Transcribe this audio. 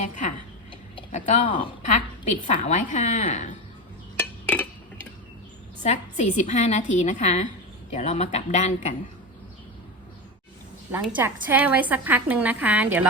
ค่ะ แล้วก็พักปิดฝาไว้ค่ะ สัก 45 นาทีนะคะ เดี๋ยวเรามากลับด้านกัน หลังจากแช่ไว้สักพักหนึ่งนะคะ เดี๋ยวเรา